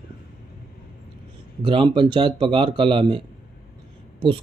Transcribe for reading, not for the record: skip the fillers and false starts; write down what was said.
ग्राम पंचायत पगार कला में।